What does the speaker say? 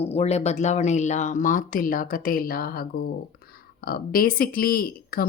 ಒಳ್ಳೆ ಬದಲಾವಣೆ ಇಲ್ಲ, ಮಾತಿಲ್ಲ, ಕತೆ ಇಲ್ಲ ಹಾಗೂ ಬೇಸಿಕ್ಲಿ.